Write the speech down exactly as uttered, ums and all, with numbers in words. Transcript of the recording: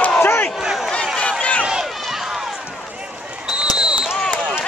Jake!